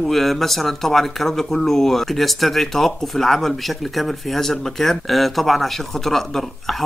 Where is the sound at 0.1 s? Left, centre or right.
Centre.